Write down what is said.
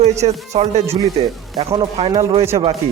রয়েছে সল্টের ঝুলিতে, এখনও ফাইনাল রয়েছে বাকি।